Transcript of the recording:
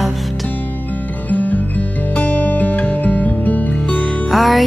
Are